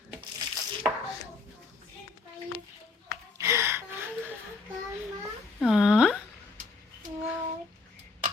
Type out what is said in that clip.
Ah?